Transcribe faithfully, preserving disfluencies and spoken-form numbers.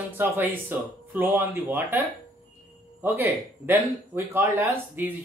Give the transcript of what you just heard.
Chunks of ice flow on the water. Okay, then we called as these.